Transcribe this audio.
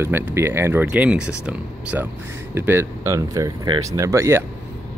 Was meant to be an Android gaming system, so it's a bit unfair comparison there, but yeah.